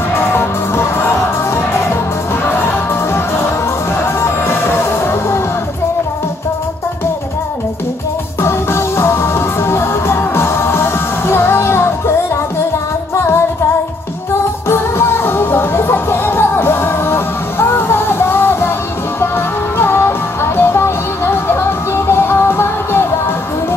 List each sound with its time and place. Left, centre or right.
0.1 s music: left
4.2 s music: left
8.4 s music: left
14.7 s music: left